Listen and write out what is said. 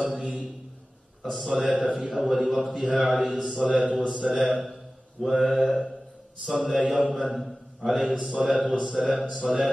يصلي الصلاة في أول وقتها عليه الصلاة والسلام، وصلى يوما عليه الصلاة والسلام صلاة.